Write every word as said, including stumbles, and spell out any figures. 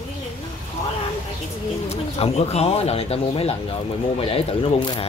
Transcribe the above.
Nó khó lắm, tại cái, cái Không có khó, lần này tao mua mấy lần rồi, mày mua mày để tự nó bung ra hả?